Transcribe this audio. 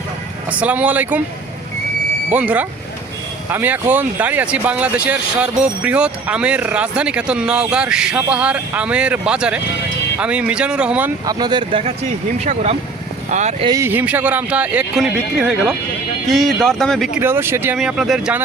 আসসালামু আলাইকুম বন্ধুরা, আমি এখন দাঁড়িয়ে আছি বাংলাদেশের সর্ববৃহৎ আমের রাজধানী খ্যাত নওগাঁর সাপাহার আমের বাজারে। আমি মিজানুর রহমান আপনাদের দেখাচ্ছি হিমসাগর আম। আর এই হিমসাগর আমটা এক্ষুনি বিক্রি হয়ে গেল। কি দরদামে বিক্রি হলো সেটি আমি আপনাদের জানা।